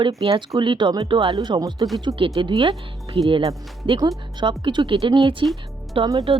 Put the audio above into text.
পেঁয়াজ কলি, টমেটো, আলু সমস্ত কিছু কেটে ধুয়ে ফিরে এলাম। দেখুন সব কিছু কেটে নিয়েছি। টমেটো।